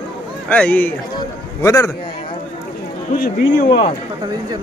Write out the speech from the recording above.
अरे हुआ दर्द? कुछ भी नहीं हुआ। पता नहीं।